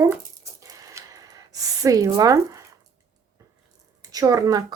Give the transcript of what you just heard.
Сила, чорна.